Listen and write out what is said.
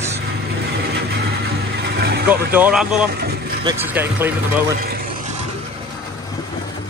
Got the door handle on. Mix is getting cleaned at the moment.